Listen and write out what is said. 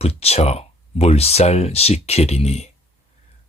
붙여 몰살시키리니.